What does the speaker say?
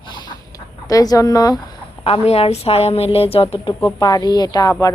তো এই জন্য আমি আর ছায়া মিলে যতটুকু পারি এটা আবার।